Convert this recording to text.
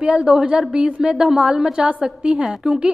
2020 में धमाल मचा सकती हैं, क्योंकि।